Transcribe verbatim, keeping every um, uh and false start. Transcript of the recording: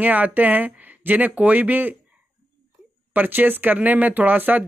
आते हैं, जिन्हें कोई भी परचेस करने में थोड़ा सा।